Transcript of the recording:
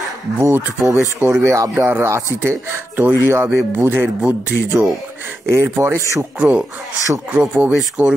বুধ প্রবেশ করবে আপনার রাশিতে, তৈরি হবে বুধের বুদ্ধি যোগ। এরপরে শুক্র প্রবেশ করবে।